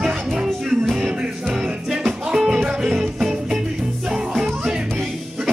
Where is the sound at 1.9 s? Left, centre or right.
Centre.